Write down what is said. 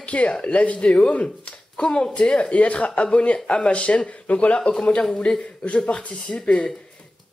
Liker la vidéo, commenter et être abonné à ma chaîne. Donc voilà, au commentaire vous voulez, je participe et.